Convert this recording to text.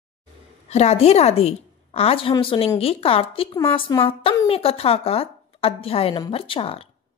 राधे राधे। आज हम सुनेंगे कार्तिक मास माहात्म्य कथा का अध्याय नंबर 4।